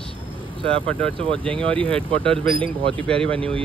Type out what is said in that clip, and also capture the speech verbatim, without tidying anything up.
सो आप फटाफट से पहुँच जाएंगे। और ये हेडक्वार्टर्स बिल्डिंग बहुत ही प्यारी बनी हुई है।